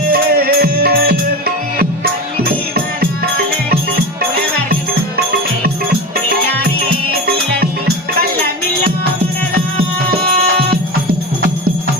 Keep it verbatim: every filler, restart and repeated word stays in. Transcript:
கள்ளமில்லா.